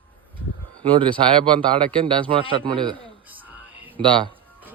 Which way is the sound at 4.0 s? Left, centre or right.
Centre.